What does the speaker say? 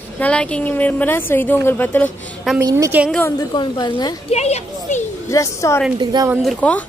நல்லா இருக்கீங்க விரும்புகிறேன். ஸோ இது உங்கள் பத்தில் நம்ம இன்னைக்கு எங்கே வந்திருக்கோம்னு பாருங்க, ரெஸ்டாரண்ட்டுக்கு தான் வந்திருக்கோம்.